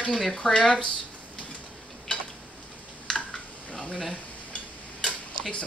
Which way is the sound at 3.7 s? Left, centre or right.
Centre.